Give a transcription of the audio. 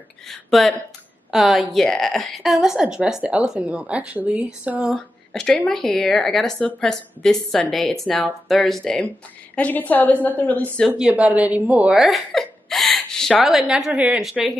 But yeah, and let's address the elephant in the room actually. So I straightened my hair. I got a silk press this Sunday. It's now Thursday. As you can tell, there's nothing really silky about it anymore. Charlotte natural hair and straight hair.